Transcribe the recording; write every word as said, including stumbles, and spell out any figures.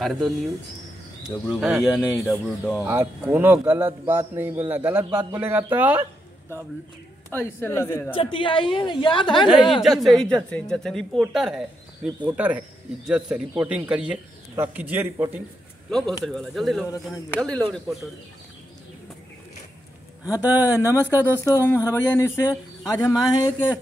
कर दो news. W भैया नहीं, डब्लू डॉन। आप कोनो गलत बात नहीं बोलना, गलत बात बोलेगा तो तब ऐसे लगेगा। चटियाई है, याद है ना? इज्जत से, इज्जत से, इज्जत से, रिपोर्टर है, रिपोर्टर है, इज्जत से रिपोर्टिंग करिए, थोड़ा कीजिए रिपोर्टिंग। लो भोसड़ी वाला, जल्दी लो, जल्दी लो रिपोर्टर। हाँ तो नमस्कार दोस्तों, हम हड़बड़िया न्यूज़ से आज हम आए हैं एक।